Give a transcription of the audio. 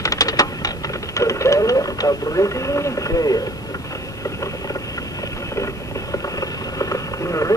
The Battle of Breaking Jail. In.